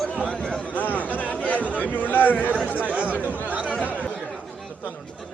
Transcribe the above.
ఎన్ని ఉన్నాయి?